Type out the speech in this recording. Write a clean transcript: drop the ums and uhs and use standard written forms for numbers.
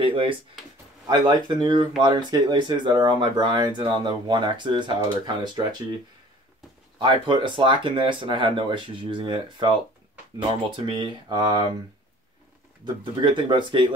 Skate lace. I like the new modern skate laces that are on my Bryans and on the 1Xs, how they're kind of stretchy. I put a slack in this and I had no issues using it. It felt normal to me. The good thing about skate